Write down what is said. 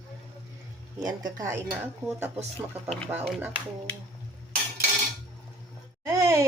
Yan, kakain na ako. Tapos makapagbaon ako. Hey!